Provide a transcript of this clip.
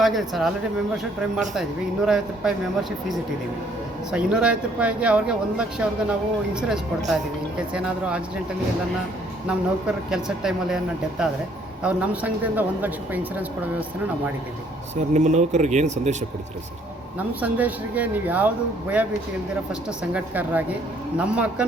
ಆಗಿದೆ sir. Already membership drive ಮಾಡ್ತಾ ಇದ್ದೀವಿ. 250 ರೂಪಾಯಿ ಮೆಂಬರ್ಶಿಪ್ ಫೀಸ್ ಇಟ್ಟಿದ್ದೀವಿ. ಸೊ 250 ರೂಪಾಯಿಗೆ ಅವ್ರಿಗೆ 1 ಲಕ್ಷವರೆಗೂ ನಾವು ಇನ್ಸೂರೆನ್ಸ್ ಕೊಡ್ತಾ ಇದ್ದೀವಿ. ಇನ್ ಕೇಸ್ ಏನಾದರೂ ಆಕ್ಸಿಡೆಂಟಲ್ಲಿ ಎಲ್ಲನ ನಮ್ಮ ನೌಕರರ ಕೆಲಸದ ಟೈಮಲ್ಲಿ ಏನೋ ಡೆತ್ ಆದರೆ, ಅವ್ರು ನಮ್ಮ ಸಂಘದಿಂದ 1 ಲಕ್ಷ ರೂಪಾಯಿ ಇನ್ಸೂರೆನ್ಸ್ ಕೊಡೋ ವ್ಯವಸ್ಥೆನೂ ನಾವು ಮಾಡಿದ್ದೀವಿ. ಸರ್, ನಿಮ್ಮ ನೌಕರರಿಗೆ ಏನು ಸಂದೇಶ ಕೊಡ್ತೀರಾ ಸರ್? ನಮ್ಮ ಸಂದೇಶಕ್ಕೆ ನೀವು ಯಾವುದು ಭಯ ಭೀತಿ ಇಲ್ದಿರ ಫಸ್ಟ್ ಸಂಘಟಕರಾಗಿ ನಮ್ಮ ಹಕ್ಕನ್ನು.